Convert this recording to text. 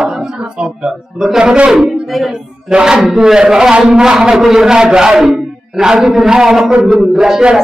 متفقين؟ لو حد معه اي ملاحظة يقول يرفعها عادي. إحنا عايزين في النهاية نخرج بالأشياء.